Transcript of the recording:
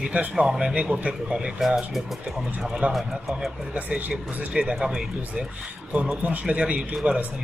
এটা আসলে অনলাইনে করতে টোটালি এটা আসলে করতে কোনো ঝামেলা হয় না। তো আমি আপনাদের কাছে সেই প্রসেসটাই দেখাবো A to Z। তো নতুন আসলে যারা ইউটিউবার আছেন,